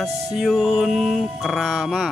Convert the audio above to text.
Stasiun Kramat.